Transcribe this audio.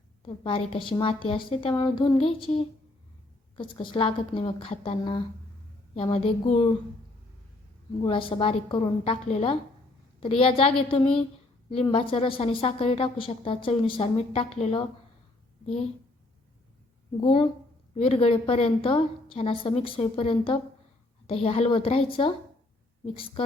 तर बारीक अशी माती असते, त्यामुळे धुवून घ्यायची, कचकच लागत नाही मग खाताना. यामध्ये गूळ असं बारीक करून टाकलेला. तर या जागी तुम्ही लिंबाचा रस आणि साखरही टाकू शकता. चवीनुसार मीठ टाकलेलं. हे गूळ विरघळेपर्यंत छान असं मिक्स होईपर्यंत आता हे हलवत राहायचं, मिक्स.